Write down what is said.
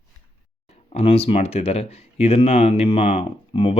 Announce ಮಾಡ್ತಿದ್ದಾರೆ. ಇದನ್ನು ನಿಮ್ಮ ಮೊಬೈಲ್.